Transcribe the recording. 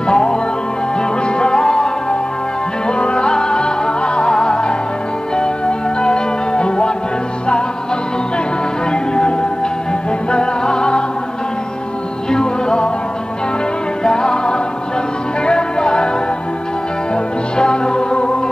Morning, you were strong, you were right. Oh, I guess I must have been dreaming to think that I believed in you at all. Now I just can't fight the shadow.